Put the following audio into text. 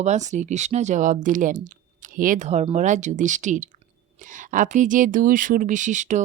ভগবান শ্রীকৃষ্ণ জবাব দিলেন, হে ধর্মরাজ যুধিষ্ঠির, আপনি যে দুই সুর বিশিষ্ট